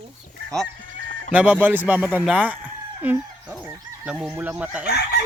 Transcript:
Ha? Nababalis ba matanda? Oo. Namumula mata eh.